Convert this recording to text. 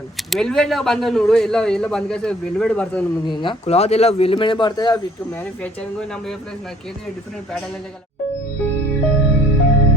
Velvet ಬಂದ ನೋಡು, ಎಲ್ಲ ಎಲ್ಲ ಬಂದ ವೆಲ್ವೆಟ್ ಬರ್ತದೆ ನಿಮ್ಗೆ. ಹಿಂಗ ಕ್ಲಾತ್ ಎಲ್ಲ ವೆಲ್ವೆಟ್ ಬರ್ತದೆ. ವಿತ್ ಮ್ಯಾನುಫ್ಯಾಕ್ಚರಿಂಗ್ ನಮ್ಮ ಫ್ರೆಂಡ್ಸ್. ನಾ ಕೇಳಿದ್ರೆ ಡಿಫ್ರೆಂಟ್ ಪ್ಯಾಟರ್ನ್.